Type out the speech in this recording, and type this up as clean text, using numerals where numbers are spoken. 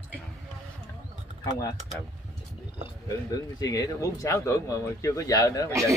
Không hả? Không. Tưởng suy nghĩ tới 46 tuổi mà chưa có vợ nữa, bây giờ.